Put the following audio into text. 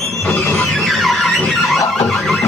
(no speech)